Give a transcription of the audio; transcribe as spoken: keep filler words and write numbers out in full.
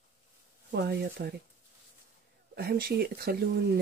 هواية طري. أهم شي تخلون.